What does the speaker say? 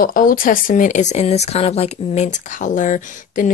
Old Testament is in this kind of like mint color. The New